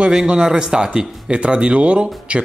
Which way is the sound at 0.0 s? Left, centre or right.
Right.